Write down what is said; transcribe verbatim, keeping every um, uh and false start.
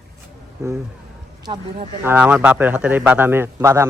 হুম। আর আমার বাপের হাতের এই বাদামে বাদাম।